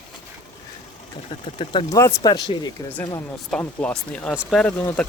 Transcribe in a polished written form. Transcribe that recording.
Так, 21 рік, резина, ну, стан класний. А спереду, ну, так.